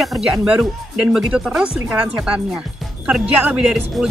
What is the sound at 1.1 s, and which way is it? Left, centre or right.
A woman's voice, centre.